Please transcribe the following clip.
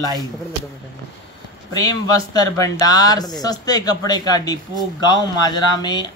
Live. प्रेम वस्त्र भंडार, सस्ते कपड़े का डिपो, गांव माजरा में।